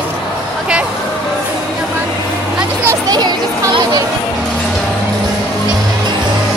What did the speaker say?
Okay. I'm just gonna stay here. Just come with me.